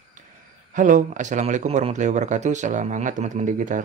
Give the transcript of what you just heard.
Halo, assalamualaikum warahmatullahi wabarakatuh. Salam hangat teman-teman digital.